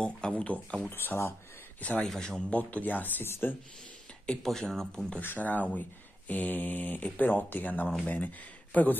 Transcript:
Ha avuto Salah, che Salah gli faceva un botto di assist, e poi c'erano appunto Shaarawy e Perotti che andavano bene. Poi cosa